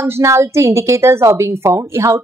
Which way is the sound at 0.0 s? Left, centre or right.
Right.